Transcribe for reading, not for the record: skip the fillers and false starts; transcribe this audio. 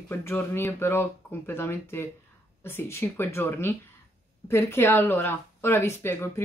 Giorni, però completamente, sì, 5 giorni, perché allora, ora vi spiego.